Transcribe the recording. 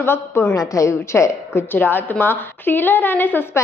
પૂર્ણ થયું છે. ગુજરાતમાં થ્રિલર અને સસ્પેન્સ.